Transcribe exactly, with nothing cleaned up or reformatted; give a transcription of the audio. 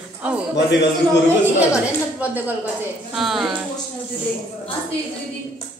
औ। Birthday girl रुको रुको। दिदीले गरे नि त बर्थडे गर्लको चाहिँ। अँ। अस्ति दुई दिन।